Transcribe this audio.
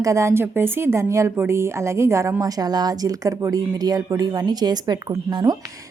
కదా అని చెప్పేసి ధనియాల పొడి, అలాగే గరం మసాలా, జీలకర్ర పొడి, మిరియాల పొడి ఇవన్నీ చేసి పెట్టుకుంటున్నాను.